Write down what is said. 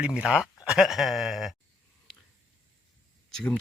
입니다. 지금.